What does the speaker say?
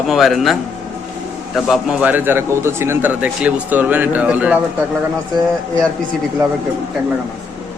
মা বাইরের না? এটা বাপ মা বাইরে, যারা কবুতর চিনেন তারা দেখলে বুঝতে পারবেন এটা অলরেডি। ক্লাবের ট্যাগ লাগানো আছে, ARPCD ক্লাবের ট্যাগ লাগানো আছে।